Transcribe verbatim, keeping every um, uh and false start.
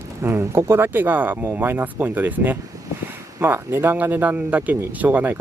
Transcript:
うん、ここだけがもうマイナスポイントですね。まあ値段が値段だけにしょうがないか。